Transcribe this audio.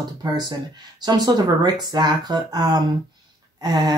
Person. Some sort of a rechtszaak.